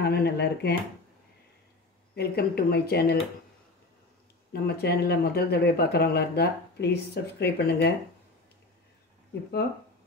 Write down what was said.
நானும் நல்லா இருக்கேன். Welcome to my channel. நம்ம சேனலை முதல் தடவை பார்க்குறவங்களா இருந்தால் ப்ளீஸ் சப்ஸ்கிரைப் பண்ணுங்கள். இப்போ